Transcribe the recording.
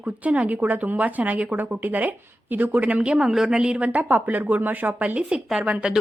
ಕುಚ್ಚನಾಗಿ ಕೂಡ ತುಂಬಾ ಚೆನ್ನಾಗಿ ಕೂಡ ಕೊಟ್ಟಿದ್ದಾರೆ. ಇದು ಕೂಡ ನಮಗೆ ಮಂಗಳೂರಿನಲ್ಲಿ ಇರುವಂತಹ ಪಾಪ್ಯುಲರ್ ಗೋಲ್ಡ್ ಶಾಪಲ್ಲಿ ಸಿಗ್ತಾ ಇರುವಂತದ್ದು.